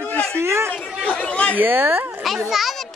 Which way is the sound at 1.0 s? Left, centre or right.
Left.